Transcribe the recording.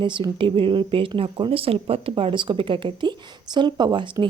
ಶುಂಠಿ ಬೆಳ್ಳುಳ್ಳಿ ಪೇಸ್ಟ್ನ ಹಾಕ್ಕೊಂಡು ಸ್ವಲ್ಪ ಹೊತ್ತು ಬಾಡಿಸ್ಕೋಬೇಕಾಕೈತಿ. ಸ್ವಲ್ಪ ವಾಸನೆ.